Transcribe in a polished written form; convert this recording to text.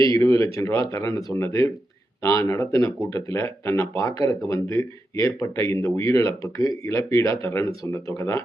20 லட்சம் ரூபா தரேன்னு சொன்னது தான் நடத்தின கூட்டத்தில் தன்னை பார்க்கறதுக்கு வந்து ஏற்பட்ட இந்த உயிரிழப்புக்கு இழப்பீடாக தரேன்னு சொன்ன தொகை தான்.